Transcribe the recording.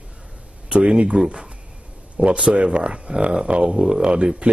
to any group whatsoever, or the